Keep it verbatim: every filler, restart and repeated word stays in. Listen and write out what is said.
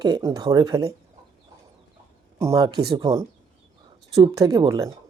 ধরে ফেলে। মা কিছুক্ষণ চুপ থেকে বললেন।